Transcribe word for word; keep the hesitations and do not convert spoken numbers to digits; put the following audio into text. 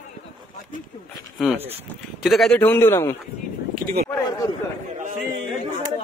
हम्म. तिथे काहीतरी ठेवून देऊ ना मग. किती?